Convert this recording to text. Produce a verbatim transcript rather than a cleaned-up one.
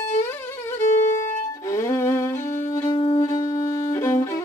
(no speech)